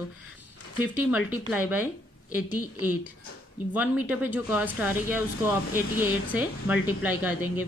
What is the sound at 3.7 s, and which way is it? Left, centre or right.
Speech, centre.